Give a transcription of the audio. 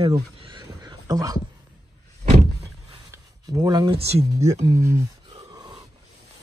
Rồi, đóng vào. Vô lăng chỉnh điện.